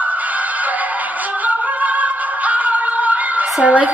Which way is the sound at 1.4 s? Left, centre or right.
Right.